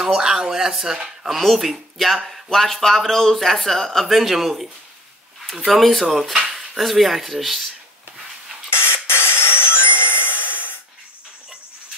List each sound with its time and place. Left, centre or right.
0.0 s speech: centre
5.7 s speech: centre
8.6 s spray: left
9.0 s a sound: left